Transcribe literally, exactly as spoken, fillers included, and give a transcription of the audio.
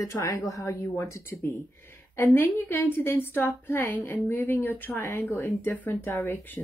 The triangle how you want it to be. And then you're going to then start playing and moving your triangle in different directions.